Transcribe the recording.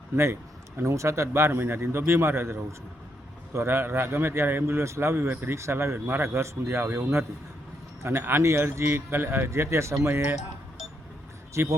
નહીં. અને હું સતત 12 મહિનાથી તો બીમાર જ રહું છું. તો ગમે ત્યારે એમ્બ્યુલન્સ લાવવી હોય કે રિક્ષા લાવવી હોય, મારા ઘર સુધી આવે એવું નથી. અને આની અરજી જે તે સમયે ચીફ.